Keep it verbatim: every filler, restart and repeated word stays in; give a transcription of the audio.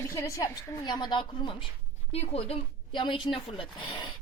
Bir kere şey yapmıştım, yama daha kurumamış. Bir koydum, yama içinden fırladı.